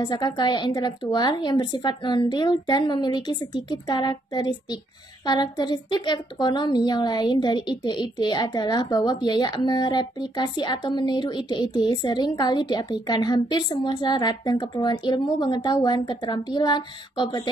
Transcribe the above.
Berdasarkan kekayaan intelektual yang bersifat non-real dan memiliki sedikit karakteristik. Karakteristik ekonomi yang lain dari ide-ide adalah bahwa biaya mereplikasi atau meniru ide-ide sering kali diabaikan. Hampir semua syarat dan keperluan ilmu pengetahuan, keterampilan, kompetensi.